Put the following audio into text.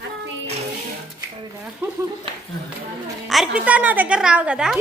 అర్పిత నా దగ్గర రావు కదా.